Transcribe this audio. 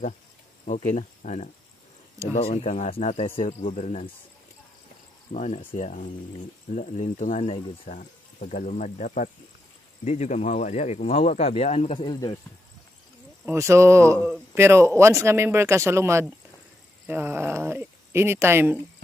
Ka. Okay na ana. Trabaon ka nga natay self governance. Mao na siya ang lintungan na gud sa pagkalumad. Dapat di jud ka mohawa diha kay kung mohawa ka, biyaan mo ka sa elders. Oh, so pero once nga member ka sa Lumad, anytime.